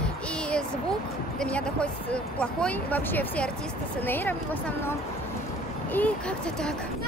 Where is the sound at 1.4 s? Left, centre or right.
Centre.